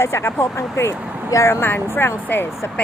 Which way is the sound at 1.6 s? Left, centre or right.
Left.